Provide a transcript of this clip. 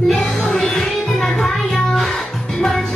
脸红的那太阳。晚上。